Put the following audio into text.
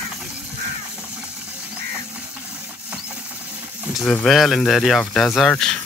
It is a well in the area of desert.